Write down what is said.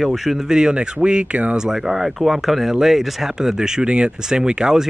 Yo, we're shooting the video next week. And I was like, all right, cool, I'm coming to LA. It just happened that they're shooting it the same week I was